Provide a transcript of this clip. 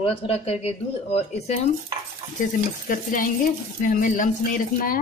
थोड़ा थोड़ा करके दूध और इसे हम अच्छे से मिक्स करते जाएंगे। इसमें हमें लम्स नहीं रखना है।